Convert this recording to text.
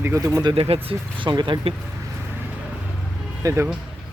এদিকে তোমাদের দেখাচ্ছি, সঙ্গে থাকবে। এই দেখো।